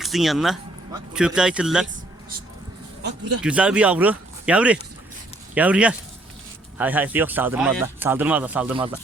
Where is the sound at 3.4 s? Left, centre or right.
Centre.